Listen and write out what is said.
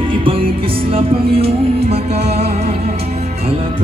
Ibang kislap ang iyong mata. Halata.